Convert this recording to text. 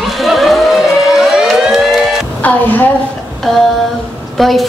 I have a boyfriend.